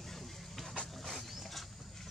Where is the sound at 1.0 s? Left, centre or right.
Centre.